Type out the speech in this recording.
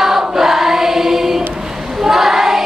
ไกล ไกล